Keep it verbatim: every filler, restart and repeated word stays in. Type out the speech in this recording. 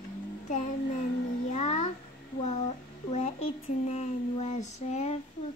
ثمانية واثنان وصفر.